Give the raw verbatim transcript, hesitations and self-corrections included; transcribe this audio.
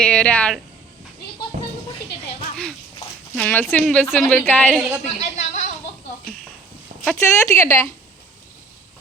ഒരാൾ. നമ്മൾ simple simple കാര്യം. പച്ചത് കത്തിക്കട്ടെ.